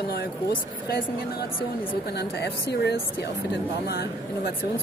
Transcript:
Neue Großfräsengeneration, die sogenannte F-Series, die auch für den Bauma Innovations